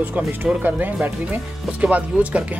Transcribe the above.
उसको हम स्टोर कर रहे हैं बैटरी में, उसके बाद यूज करके।